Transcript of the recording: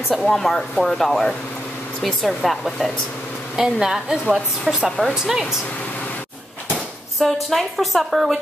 At Walmart for $1. So we served that with it. And that is what's for supper tonight. So tonight for supper, which